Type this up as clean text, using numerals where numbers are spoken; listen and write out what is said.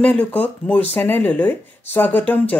আপোনালোকক মোৰ চেনেললৈ স্বাগতম।